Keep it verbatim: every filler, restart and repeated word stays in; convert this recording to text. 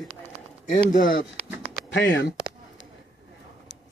In the pan.